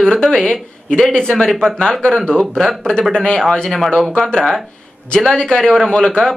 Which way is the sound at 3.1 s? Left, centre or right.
Left.